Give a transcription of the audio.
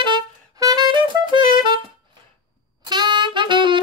(no speech)